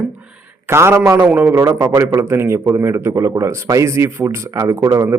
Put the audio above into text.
காரமான உணவுகளோட பப்பாளி பழத்தை நீங்கள் எப்போதுமே எடுத்துக்கொள்ளக்கூடாது. ஸ்பைசி ஃபுட்ஸ் அது கூட வந்து.